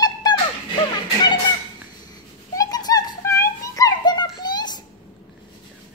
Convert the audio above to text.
लगता हो तो मत करना, लेकिन सब्सक्राइब भी कर देना प्लीज।